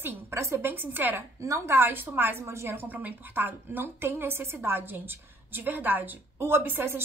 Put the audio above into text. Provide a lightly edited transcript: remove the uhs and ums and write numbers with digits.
Sim, pra ser bem sincera, não gasto mais o meu dinheiro comprando importado. Não tem necessidade, gente. De verdade. O Obsessed.